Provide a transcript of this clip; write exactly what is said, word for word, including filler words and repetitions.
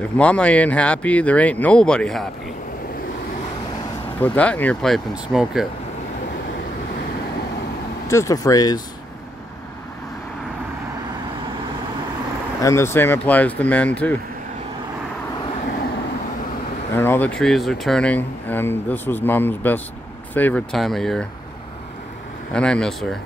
If mama ain't happy, there ain't nobody happy. Put that in your pipe and smoke it. Just a phrase. And the same applies to men too. And all the trees are turning, and this was Mom's best favorite time of year. And I miss her.